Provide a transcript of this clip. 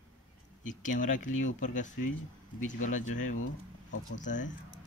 ये कैमरा के लिए ऊपर का स्विच, बीच वाला जो है वो ऑफ होता है।